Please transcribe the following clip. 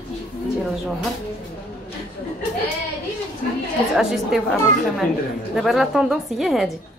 ديال الجوهر، كتاجيستيو à votre manière. دابا la tendance هي هادي.